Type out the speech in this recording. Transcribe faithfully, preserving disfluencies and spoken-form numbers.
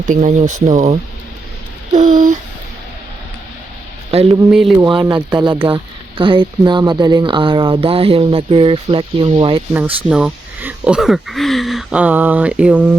Tingnan yung snow, oh. Ah, ay lumiliwanag talaga kahit na madaling araw dahil nagre-reflect yung white ng snow or uh, yung.